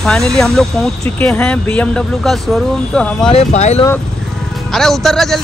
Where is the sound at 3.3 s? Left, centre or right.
Left.